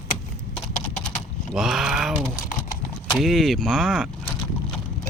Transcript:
ว้าว เท่มาก